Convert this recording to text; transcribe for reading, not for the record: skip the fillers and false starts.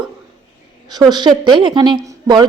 সর্ষের তেল। এখানে বড়